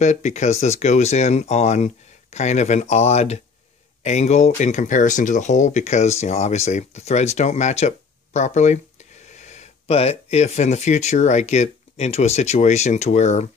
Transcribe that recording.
bit because this goes in on kind of an odd angle in comparison to the hole because, you know, obviously the threads don't match up properly. But if in the future I get into a situation to where